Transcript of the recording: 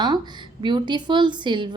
Beautiful silver.